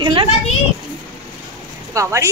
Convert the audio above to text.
বাবারই।